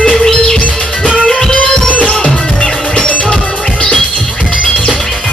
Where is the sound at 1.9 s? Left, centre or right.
Left.